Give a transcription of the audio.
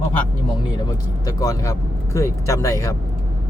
มาพักอยู่หมองนี้แล้วเมื่อกี้แต่ก่อนครับ เคยจำได้ครับ